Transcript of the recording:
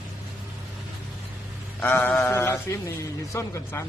โซลาร์เซลล์นี่ส้นกันสาม